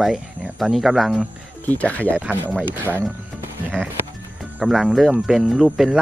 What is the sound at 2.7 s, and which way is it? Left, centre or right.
Speech, right.